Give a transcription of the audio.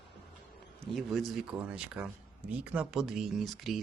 І вид з віконечка. Вікна подвійні скрізь.